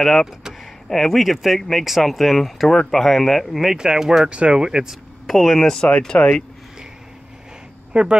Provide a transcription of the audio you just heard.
Up, and we could make something to work behind that, make that work so it's pulling this side tight. We're